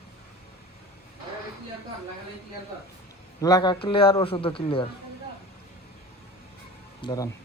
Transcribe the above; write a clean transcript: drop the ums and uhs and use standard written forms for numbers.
লেখা ক্লিয়ার, ওষুধও ক্লিয়ার। দাঁড়ান।